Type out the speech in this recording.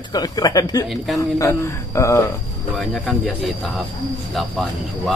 Tukang kredit. Nah, ini kan buahnya kan biasa di tahap 8.